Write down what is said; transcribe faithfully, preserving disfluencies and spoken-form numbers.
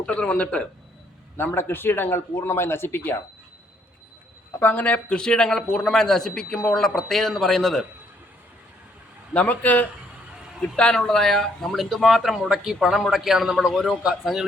കൂട്ടത്തിൽ വന്നിട്ട് നമ്മുടെ കൃഷിയിടങ്ങൾ പൂർണ്ണമായി നശിപ്പിക്കുകയാണ്. അപ്പം അങ്ങനെ കൃഷിയിടങ്ങൾ പൂർണ്ണമായി നശിപ്പിക്കുമ്പോഴുള്ള പ്രത്യേകത എന്ന് പറയുന്നത്, നമുക്ക് കിട്ടാനുള്ളതായ, നമ്മൾ എന്തുമാത്രം മുടക്കി, പണം മുടക്കിയാണ് നമ്മൾ ഓരോ സംഗതികൾ.